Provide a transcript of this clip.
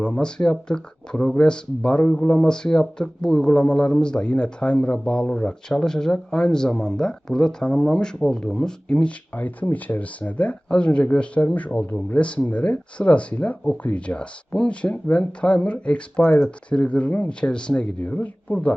Uygulaması yaptık. Progress bar uygulaması yaptık. Bu uygulamalarımız da yine timer'a bağlı olarak çalışacak. Aynı zamanda burada tanımlamış olduğumuz image item içerisine de az önce göstermiş olduğum resimleri sırasıyla okuyacağız. Bunun için when timer expired trigger'ının içerisine gidiyoruz. Burada.